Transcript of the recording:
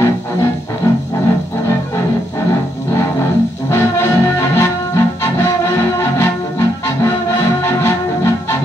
(no speech)